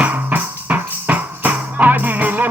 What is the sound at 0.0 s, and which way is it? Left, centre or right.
Music, right.